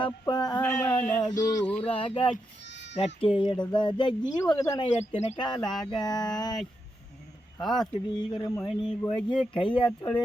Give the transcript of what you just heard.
ಅಪ್ಪ ಅವನ ಡೂರಾಗ ರಟ್ಟೆ ಹಿಡ್ದ ಜಗ್ಗಿ ಒಗದನ ಎತ್ತಿನ ಕಾಲಾಗ. ಕಾಸು ಬೀಗರ ಮನಿಗೋಗಿ ಕೈಯ ತೊಳೆ.